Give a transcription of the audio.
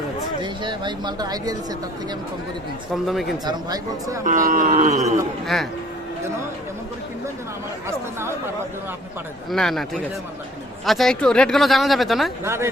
যে হিসাবে ভাই মালটা আইডিয়া দিচ্ছে, তার থেকে আমি কম করে কিনছি। কম দামে কিনছেন। কারণ ভাই বলছে আমি করে খাবো। যেন এমন করে কিনবেন যেন আমার আসতে না হয়, বারবার যেন আপনি পাঠাই দেন। না না, ঠিক আছে। মালটা কিনে দিচ্ছি। আচ্ছা, একটু রেটগুলো জানা যাবে তো না?